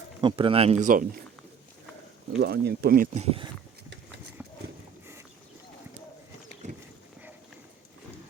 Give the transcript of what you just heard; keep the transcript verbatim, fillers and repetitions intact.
Ну, принаймні зовні. Зовні він помітний.